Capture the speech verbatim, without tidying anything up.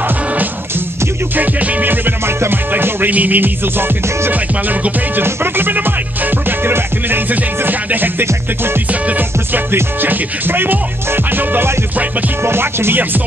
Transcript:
You, you can't get me, me ripping the mic, the mic like Do Re Mi Mi, measles all contagious like my lyrical pages. But I'm flipping the mic. From back in the back in the days and days, it's kinda hectic, hectic with these suckers, don't respect it. Check it, flame on. I know the light is bright, but keep on watching me. I'm so.